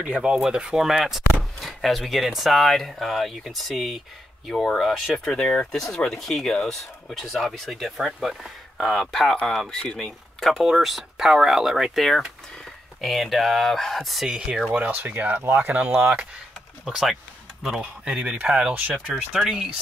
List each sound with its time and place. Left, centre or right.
0.0 s speech: centre
5.2 s speech: centre
14.3 s speech: centre
14.9 s speech: right
16.8 s speech: centre
18.0 s speech: centre